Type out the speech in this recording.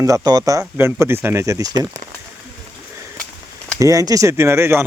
जातो होता गणपती सण्याच्या दिशेने. हे यांची शेती ना रे जॉन.